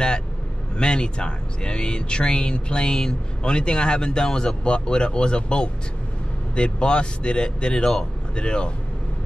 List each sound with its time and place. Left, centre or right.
0.7 s speech: left